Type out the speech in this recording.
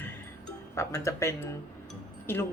แบบมันจะเป็น